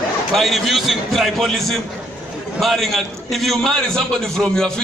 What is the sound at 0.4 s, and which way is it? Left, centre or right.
A man's voice, centre.